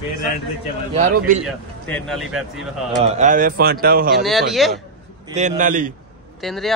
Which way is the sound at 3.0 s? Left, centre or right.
Right.